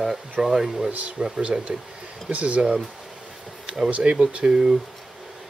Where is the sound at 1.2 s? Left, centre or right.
Right.